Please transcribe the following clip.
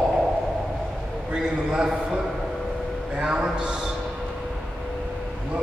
Bring in the left foot, balance, look.